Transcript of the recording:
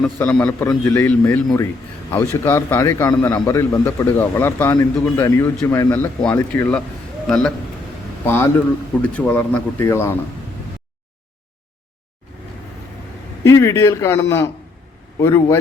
സ്ഥലം മലപ്പുറം ജില്ലയിൽ മേൽമുറി. ആവശ്യക്കാർ താഴെ കാണുന്ന നമ്പറിൽ ബന്ധപ്പെടുക. വളർത്താൻ എന്തുകൊണ്ട് അനുയോജ്യമായ നല്ല ക്വാളിറ്റിയുള്ള നല്ല പാല് കുടിച്ചു വളർന്ന കുട്ടികളാണ്. ഈ വീഡിയോയിൽ കാണുന്ന ഒരു